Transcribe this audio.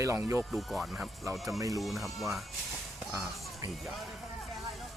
ลองโยกดูก่อนนะครับ เราจะไม่รู้นะครับว่า ไอ้ยา